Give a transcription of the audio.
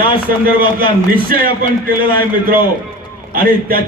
या संदर्भातला निश्चय आपण केलेला आहे मित्र. आणि त्या.